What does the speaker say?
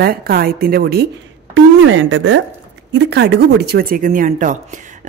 കായത്തിന്റെ പൊടി. പിന്നെ വേണ്ടത് ഇത് കടുക് പൊടിച്ചു വച്ചേക്കുന്നതാണ് കേട്ടോ.